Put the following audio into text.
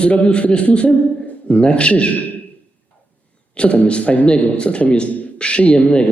Zrobił z Chrystusem? Na krzyżu. Co tam jest fajnego, co tam jest przyjemnego?